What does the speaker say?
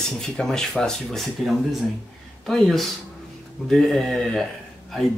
Assim fica mais fácil de você criar um desenho. Então é isso. A ideia.